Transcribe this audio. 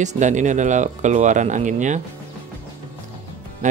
Dan ini adalah keluaran anginnya. Nah,